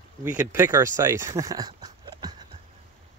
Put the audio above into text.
We could pick our site.